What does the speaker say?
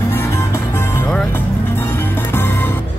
All right.